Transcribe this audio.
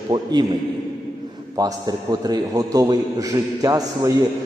По імені. Пастир, котрий готовий життя своє.